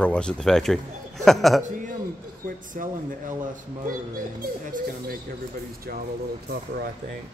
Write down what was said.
It was at the factory. GM quit selling the LS motor, and that's going to make everybody's job a little tougher, I think.